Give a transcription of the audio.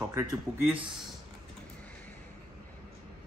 Chocolate chip cookies.